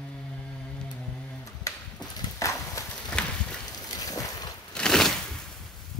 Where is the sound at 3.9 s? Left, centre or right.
Left.